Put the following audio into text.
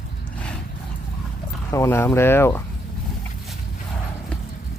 เข้าน้ำแล้ว